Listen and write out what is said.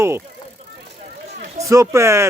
Super!